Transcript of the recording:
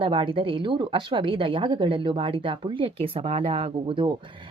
ಮಾಡಿದರೆ 100 ಅಶ್ವಮೇಧ ಯಾಗಗಳನ್ನು ಮಾಡಿದ ಪುಣ್ಯಕ್ಕೆ ಸಮಾನ ಆಗುವುದು.